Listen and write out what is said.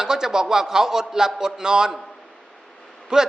ก็จะบอกว่าเขาอดหลับอดนอน เพื่อ